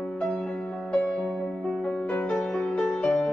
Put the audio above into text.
(no speech)